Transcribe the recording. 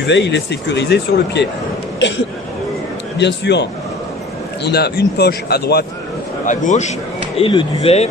Duvet, il est sécurisé sur le pied. Bien sûr, on a une poche à droite, à gauche, et le duvet.